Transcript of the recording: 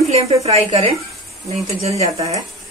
Flame पे fry करें, नहीं तो जल जाता है।